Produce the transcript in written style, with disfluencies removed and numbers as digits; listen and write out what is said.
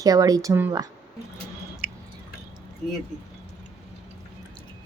કાઠિયાવાડી જમવા. નિયતિ.